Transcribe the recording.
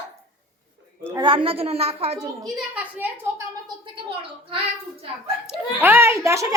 রান্নার জন্য না খাওয়ার জন্য। কি দেখাস রে? চোখ আমার তোর থেকে বড়, খা চুপচাপ। এই 10,000।